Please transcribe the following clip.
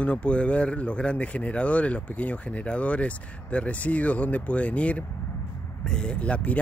Uno puede ver los grandes generadores, los pequeños generadores de residuos, dónde pueden ir, la